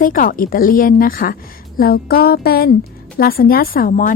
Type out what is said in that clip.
ส้กรอกอิตาเลียนนะคะ แล้วก็เป็นลาซานญ่าแซลมอน